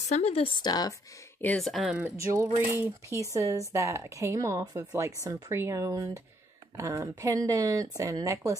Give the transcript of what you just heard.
Some of this stuff is jewelry pieces that came off of like some pre-owned pendants and necklaces.